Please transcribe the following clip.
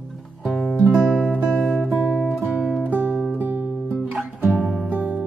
(no speech)